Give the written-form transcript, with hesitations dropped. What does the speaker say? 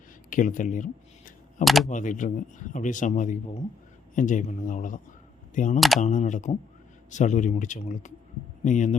கீழே தள்ளிடும். அப்படியே பார்த்துக்கிட்டு இருங்க. அப்படியே சமாதிக்கு போவோம். என்ஜாய் பண்ணுங்கள், அவ்வளோதான். தியானம் தானாக நடக்கும். சடூரி முடித்தவங்களுக்கு நீங்கள் எந்த.